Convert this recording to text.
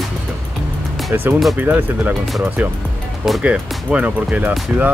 Institución. El segundo pilar es el de la conservación. ¿Por qué? Bueno, porque la ciudad